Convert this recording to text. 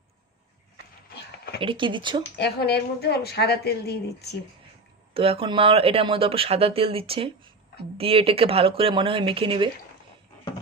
এটা কি দিচ্ছ? এখন এর মধ্যে অল্প সাদা তেল দিয়ে দিচ্ছি। তো এখন মা এটার মধ্যে অল্প সাদা তেল দিচ্ছে, দিয়ে এটাকে ভালো করে মনে হয় মেখে নেবে।